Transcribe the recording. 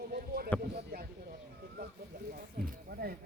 ครับ